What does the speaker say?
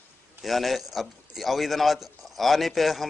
यानी अब आवेदन आने पे हम।